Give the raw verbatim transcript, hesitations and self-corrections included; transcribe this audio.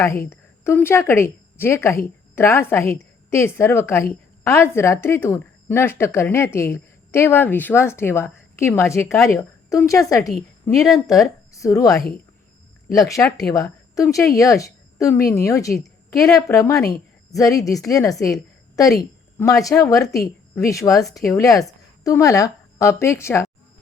आहेत. तुमच्याकडे जे काही त्रास आहेत ते सर्व काही आज रात्रीतून नष्ट करण्यात येईल. तेव्हा विश्वास ठेवा की माझे कार्य तुमच्यासाठी निरंतर सुरू आहे. लक्षात ठेवा, तुमचे यश तुम्ही नियोजित केल्याप्रमाणे जरी दिसले नसेल तरी माझ्यावरती विश्वास ठेवल्यास तुम्हाला अपेक्षा.